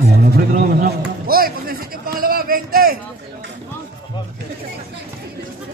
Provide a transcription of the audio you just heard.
Free throw, pasok. Hoy, pag nasit yung pangalawa, 20!